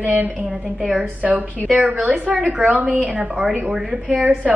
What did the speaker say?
Them, and I think they are so cute. They're really starting to grow on me, and I've already ordered a pair, so